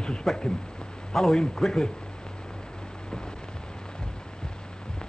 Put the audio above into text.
Suspect him. Follow him quickly.